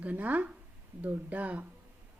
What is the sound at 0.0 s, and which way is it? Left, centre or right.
Speech, right.